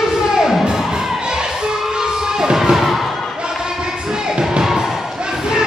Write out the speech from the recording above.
Yesu Kristo. Wɔkatakyie. Wɔsi.